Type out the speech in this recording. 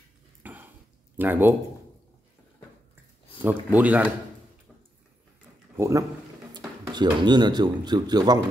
Này bố. Thôi, bố đi ra đi. Hỗn lắm. Chiều như là chiều vong.